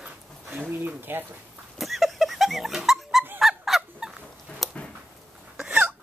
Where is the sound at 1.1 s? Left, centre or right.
Right.